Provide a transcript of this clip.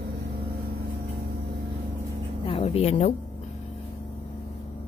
That would be a nope.